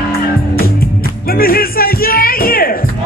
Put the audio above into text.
Let me hear you say, yeah, yeah.